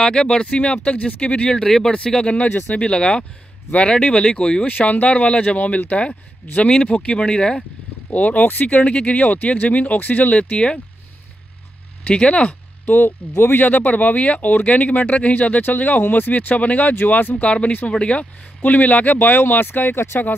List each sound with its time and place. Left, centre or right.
0.0 s speech: centre
4.6 s speech: left
8.1 s speech: left
12.1 s speech: centre
12.8 s speech: left
17.4 s speech: left